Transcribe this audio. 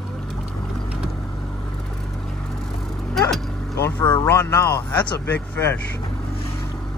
Going for a run now. That's a big fish.